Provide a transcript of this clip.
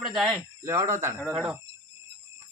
આપણે જાય. લે હડો તાણે. હેડો.